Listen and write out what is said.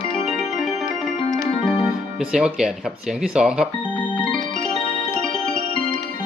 เป็นเสียงออร์แกนครับ เสียงที่สองครับ